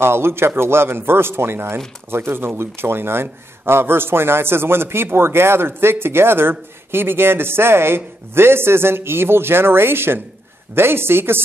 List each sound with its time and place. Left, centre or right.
0.0 s a man's voice: right